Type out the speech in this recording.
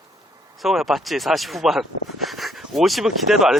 성호야 봤지? 40 후반. 50은 기대도 안.